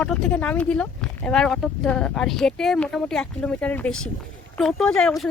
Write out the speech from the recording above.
Auto থেকে নামিয়ে দিল। এবার অটো আর হেঁটে মোটামুটি 1 কিলোমিটারের বেশি। টোটো যায় অবশ্য।